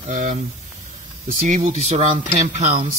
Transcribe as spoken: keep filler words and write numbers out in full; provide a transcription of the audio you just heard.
Um, the C V boot is around ten pounds.